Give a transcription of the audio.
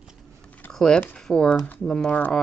clip for Lamar.